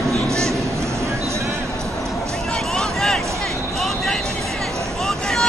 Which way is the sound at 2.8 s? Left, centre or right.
Centre.